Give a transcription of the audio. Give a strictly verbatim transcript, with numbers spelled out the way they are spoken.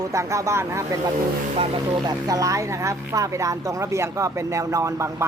ทางเข้าบ้านนะฮะเป็นประตูบานประตูแบบสไลด์นะครับฝ้าเพดานตรงระเบียงก็เป็นแนวนอนบางๆ